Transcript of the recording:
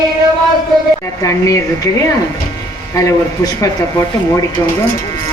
தண்ணீர் இருக்கு இல்லையா, அதில் ஒரு புஷ்பத்தை போட்டு மூடிக்கோங்க.